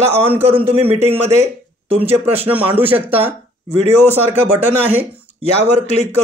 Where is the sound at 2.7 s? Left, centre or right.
Centre.